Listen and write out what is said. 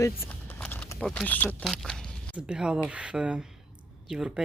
Поки що так. Забігала в європейський.